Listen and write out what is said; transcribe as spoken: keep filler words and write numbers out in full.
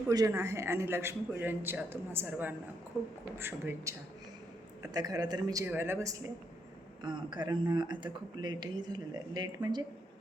पूजन आहे आणि लक्ष्मीपूजनच्या तुम्हा सर्वांना खूप खूप शुभेच्छा. आता खरं तर मी जेवायला बसले, कारण आता खूप लेटही झालेलं आहे. लेट म्हणजे.